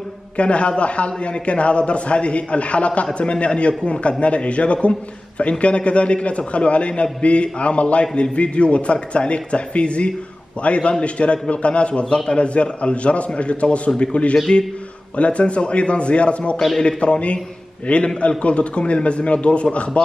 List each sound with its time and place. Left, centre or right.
0.4 s a man's voice: left